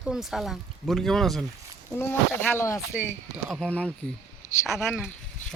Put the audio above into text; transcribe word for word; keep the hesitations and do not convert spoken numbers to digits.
কোন সালাম। বোন কেমন আছেন? কোনো মতে ভালো আছে। তো আপনার নাম কি? সাবানা।